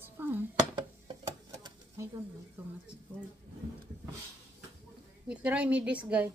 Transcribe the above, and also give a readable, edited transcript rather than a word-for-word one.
It's fine. I don't like too much gold. We try me this guy.